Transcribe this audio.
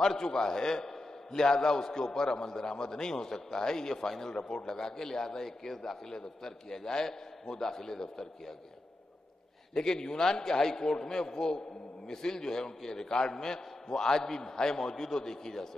मर चुका है, लिहाजा उसके ऊपर अमल दरामद नहीं हो सकता है। ये फाइनल रिपोर्ट लगा के लिहाजा एक केस दाखिल दफ्तर किया जाए, वो दाखिल दफ्तर किया गया। लेकिन यूनान के हाई कोर्ट में वो मिसिल जो है उनके रिकॉर्ड में वो आज भी है मौजूद और देखी जा सकती।